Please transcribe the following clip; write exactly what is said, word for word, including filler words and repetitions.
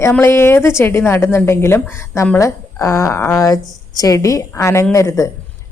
നമ്മൾ ഏത് ചെടി നടുന്നുണ്ടെങ്കിലും നമ്മൾ ചെടി അനങ്ങരുത്.